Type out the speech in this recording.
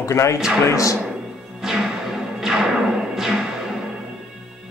Grenades, please.